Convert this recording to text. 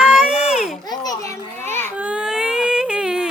รถสีแดงแล้ว เฮ้ย